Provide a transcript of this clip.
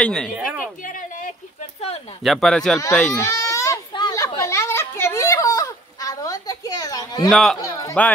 Peine. Dice que quiere la X persona. Ya apareció el peine. Y las palabras que dijo, ¿a dónde quedan? No, va.